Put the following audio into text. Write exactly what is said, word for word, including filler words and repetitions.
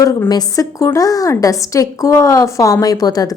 Mess కూడా dust ఎక్కువ form అయిపోతుంది.